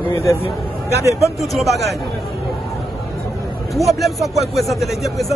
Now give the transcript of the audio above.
Entèvyou. Gade, ban m tou di w yon bagay. Pwoblèm sa w kwè l prezante la, li te prezante.